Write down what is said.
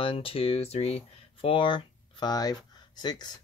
1, 2, 3, 4, 5, 6.